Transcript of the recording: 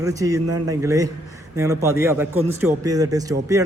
ചെയ്യുന്നുണ്ടെങ്കിൽ നിങ്ങൾ പതിയെ അതൊക്കെ ഒന്ന് സ്റ്റോപ്പ് ചെയ്തിട്ട്, സ്റ്റോപ്പ് ചെയ്യണ്ട.